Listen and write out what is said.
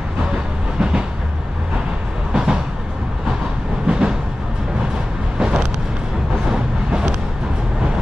(no speech)